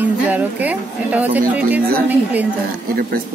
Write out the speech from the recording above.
Cleanser, ওকে, এটা হচ্ছে ট্রিটির ফোমিং cleanser. এটা প্রাইস।